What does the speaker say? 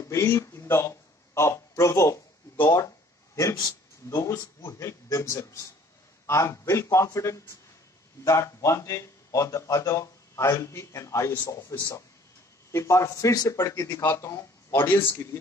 Believe in the proverb, God helps those who help themselves. I am well confident that one day or the other I will be an IAS officer. एक बार फिर से पढ़ के दिखाता हूं audience के लिए।